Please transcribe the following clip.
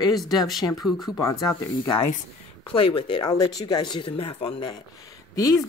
Is Dove shampoo coupons out there, you guys. Play with it. I'll let you guys do the math on that. These